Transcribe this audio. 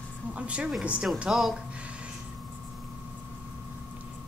Well, I'm sure we could still talk.